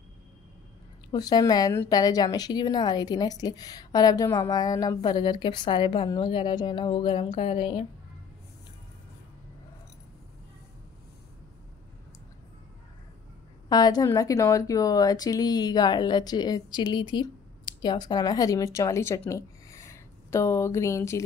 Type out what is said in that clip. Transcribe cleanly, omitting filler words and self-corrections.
उस टाइम मैं पहले जामे शीरी बना रही थी ना इसलिए। और अब जो मामा है ना बर्गर के सारे बन वगैरह जो है ना वो गर्म कर रही हैं। आज हम ना किन्नौर की वो चिली थी, क्या उसका नाम है, हरी मिर्चों वाली चटनी, तो ग्रीन चिली।